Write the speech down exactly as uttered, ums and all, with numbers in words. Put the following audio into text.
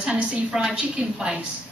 Tennessee Fried Chicken place.